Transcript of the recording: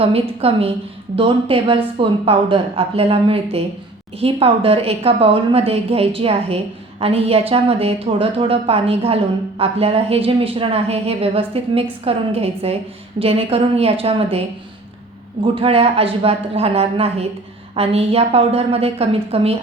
कमीत कमी 2 tablespoon powder आपल्याला मिळते. ही पावडर एका बाउलमध्ये घ्यायची आहे आणि याच्यामध्ये थोडं थोडं पाणी घालून आपल्याला हे जे मिश्रण आहे हे व्यवस्थित मिक्स करून घ्यायचं आहे, जेणेकरून याच्यामध्ये गुठळ्या अजिबात राहणार नाहीत. आणि या पावडरमध्ये कमीत कमी